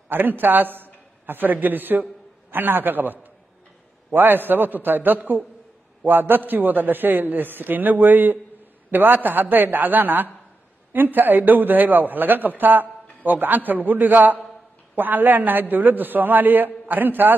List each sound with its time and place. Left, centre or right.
0.1 s a man's voice: right